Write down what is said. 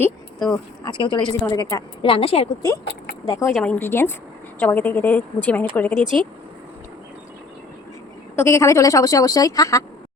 তো আজকেও চলে এসেছি তোমাদেরকে একটা রান্না শেয়ার করতে। দেখো, এই যে আমার ইনগ্রিডিয়েন্টস সবাইকে কেটে গুছিয়ে ম্যারিনেট করে রেখে দিয়েছি। তো কে কে খাবে চলে এসো অবশ্যই অবশ্যই। হা হা।